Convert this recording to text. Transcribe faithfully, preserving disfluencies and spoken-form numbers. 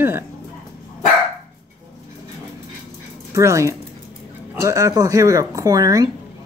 Do that. Brilliant. Uh, here we go. Cornering.